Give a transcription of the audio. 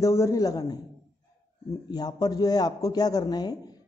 इधर उधर नहीं लगाना है। यहाँ पर जो है आपको क्या करना है।